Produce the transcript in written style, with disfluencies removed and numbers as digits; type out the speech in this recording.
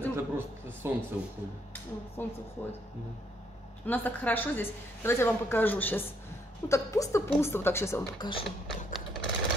Это просто солнце уходит. Солнце уходит. Да. У нас так хорошо здесь. Давайте я вам покажу сейчас. Ну так пусто-пусто. Вот так сейчас я вам покажу. Так.